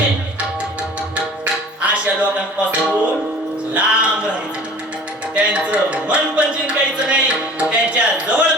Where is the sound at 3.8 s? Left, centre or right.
Centre.